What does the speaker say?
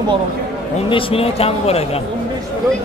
Bor. 15 million kami bor ekan. 15 million.